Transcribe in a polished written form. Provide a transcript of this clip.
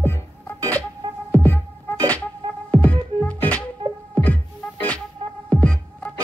(no speech)